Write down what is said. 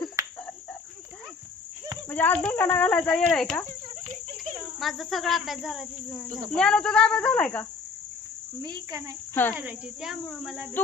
म्हणजे आज धिंगाणा घालायचा येळ आहे का? माझा सगळा अभ्यास झाला तिथं. ज्ञान, तुझा अभ्यास झालाय का? मी का नाही खेळायची, त्यामुळे मला.